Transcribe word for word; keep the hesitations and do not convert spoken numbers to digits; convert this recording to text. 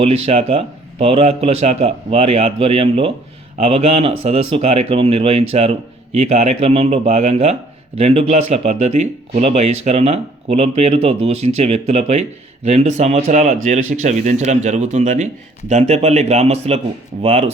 Police శాఖ, పౌర హక్కుల శాఖ వారి ఆధ్వర్యంలో అవగాహన సదస్సు కార్యక్రమం నిర్వహించారు. ఈ కార్యక్రమంలో భాగంగా రెండు గ్లాసుల పద్ధతి, కుల బహిష్కరణ, కులం పేరుతో దూషించే వ్యక్తులపై రెండు సంవత్సరాల జైలు శిక్ష విధించడం జరుగుతుందని దంతేపల్లి గ్రామస్తులకు వారు.